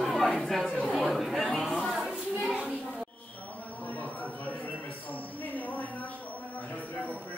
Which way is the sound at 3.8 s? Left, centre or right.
Left.